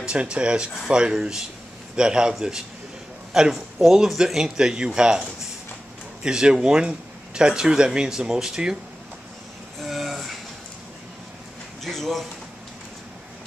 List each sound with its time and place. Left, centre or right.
0.0 s speech: centre
3.3 s speech: centre
9.8 s train: centre
11.8 s a man's voice: centre